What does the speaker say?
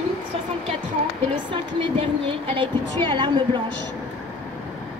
64 ans, et le 5 mai dernier, elle a été tuée à l'arme blanche.